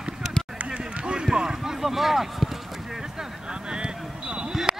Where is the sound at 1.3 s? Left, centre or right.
Right.